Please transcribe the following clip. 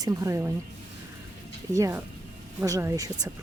Гривень. Я вважаю, що це.